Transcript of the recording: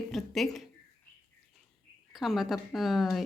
प्रत्येक खांबात.